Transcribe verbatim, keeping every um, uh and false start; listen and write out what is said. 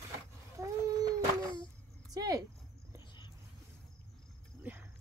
چه؟